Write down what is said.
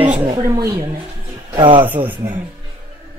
これもいいよね。ああ、そうですね。